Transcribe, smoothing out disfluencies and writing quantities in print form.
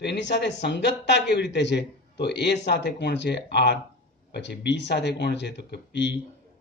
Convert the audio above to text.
તો એની સાથે સંગતતા કેવી રીતે છે? તો એ સાથે કોણ છે? આર. પછી બી સાથે કોણ છે? તો કે પી.